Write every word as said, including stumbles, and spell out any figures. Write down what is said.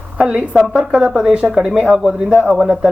ಅಲ್ಲಿ ಸಂಪರ್ಕದ ಪ್ರದೇಶ ಕಡಿಮೆ ಆಗೋದ್ರಿಂದ ಅವನ.